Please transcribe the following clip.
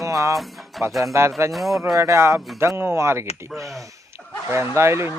ആ 2500 രൂപയുടെ ആ ഇതങ്ങ് മാറി കിട്ടി. അപ്പോൾ എന്തായാലും.